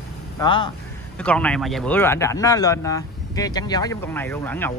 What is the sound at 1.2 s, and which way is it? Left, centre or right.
Speech, centre.